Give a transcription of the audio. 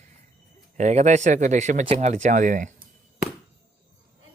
ഏകദേശമൊക്കെ ലക്ഷ്യം വെച്ച് കളിച്ചാൽ മതിയെന്നേ.